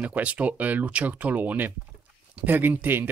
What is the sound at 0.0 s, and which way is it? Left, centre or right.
Speech, right.